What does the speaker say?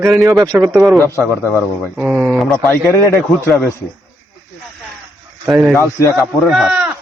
এখানে নিয়েও ব্যবসা করতে পারবো। ব্যবসা করতে পারবো ভাই। আমরা পাইকারি রেটে খুচরা বেশি। তাই নাকি? গাউসিয়া কাপড়ের হাট।